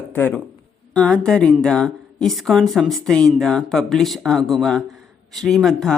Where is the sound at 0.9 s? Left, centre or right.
Centre.